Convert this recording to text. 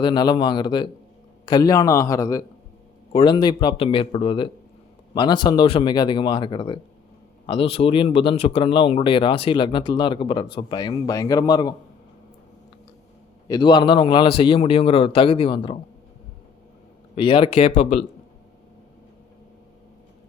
நலம் வாங்கிறது, கல்யாணம் ஆகிறது, குழந்தை பிராப்தம் ஏற்படுவது, மன சந்தோஷம் மிக அதிகமாக இருக்கிறது. அதுவும் சூரியன் புதன் சுக்கிரன்லாம் உங்களுடைய ராசி லக்னத்தில் தான் இருக்க போகிறார். ஸோ பயங்கரமாக இருக்கும். எதுவாக இருந்தாலும் உங்களால் செய்ய முடியுங்கிற ஒரு தகுதி வந்துடும். We are capable.